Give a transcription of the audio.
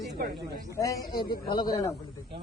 এদিক ভালো করে নাও।